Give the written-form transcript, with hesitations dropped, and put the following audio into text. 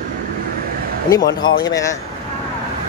อันนี้หมอนทองใช่ไหมฮะ?